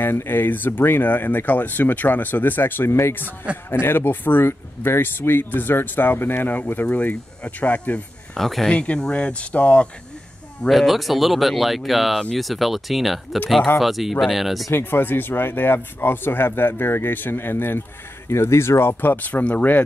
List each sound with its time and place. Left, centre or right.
0.0 s speech: left
6.9 s speech: left
8.4 s speech: centre
8.6 s speech: centre
10.7 s speech: centre
14.7 s speech: left
18.3 s speech: left